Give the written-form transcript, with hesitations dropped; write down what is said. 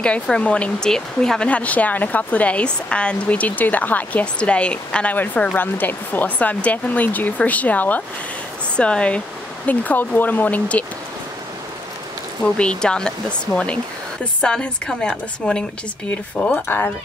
Go for a morning dip. We haven't had a shower in a couple of days, and we did do that hike yesterday, and I went for a run the day before, so I'm definitely due for a shower. So I think a cold water morning dip will be done this morning. The sun has come out this morning, which is beautiful. I've